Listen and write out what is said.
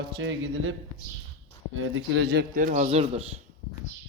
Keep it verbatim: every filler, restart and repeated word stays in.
Bahçeye gidilip e, dikilecektir, hazırdır.